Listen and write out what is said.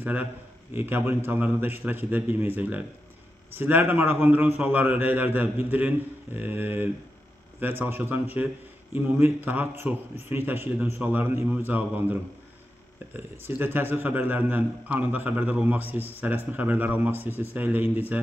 Siniflərə qəbul imtahanlarında da iştirak edə bilməyəcəklər. Sizləri də maraqlandıran sualları rəylərdə bildirin və çalışacağam ki, ümumi daha çox üstünlük təşkil edən sualların ümumi cavablandırım. Siz də təhsil xəbərlərindən anında xəbərdar olmaq istəyirsinizsə, rəsmi xəbərlər almaq istəyirsinizsə, elə indicə.